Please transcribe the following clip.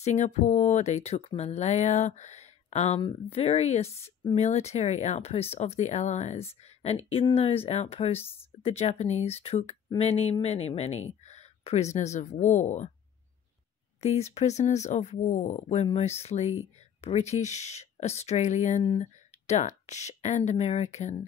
Singapore, they took Malaya, various military outposts of the Allies. And in those outposts, the Japanese took many, many, many prisoners of war. These prisoners of war were mostly British, Australian, Dutch, and American.